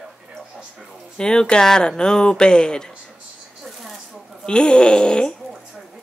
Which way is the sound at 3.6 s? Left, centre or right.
Centre.